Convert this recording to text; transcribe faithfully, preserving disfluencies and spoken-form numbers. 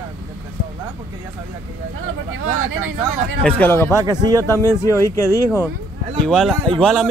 Le empezó a hablar porque ya sabía que ya Solo porque yo a la nena y no me la hubiera Es que lo que pasa es que sí, yo también sí oí que dijo. Igual, igual a mí.